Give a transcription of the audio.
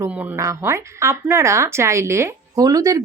না হয়। আপনারা চাইলে হলুদের।